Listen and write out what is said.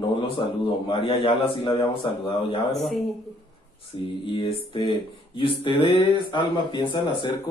No los saludo. María Ayala sí la habíamos saludado ya, ¿verdad? Sí. Sí, y ustedes, Alma, piensan hacer